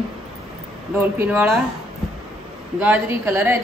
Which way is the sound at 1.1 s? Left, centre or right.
Centre.